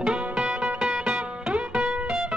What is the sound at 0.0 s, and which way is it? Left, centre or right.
Music, right.